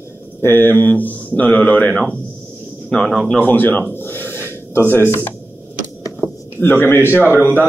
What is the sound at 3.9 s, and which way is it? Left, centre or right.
Snort, left.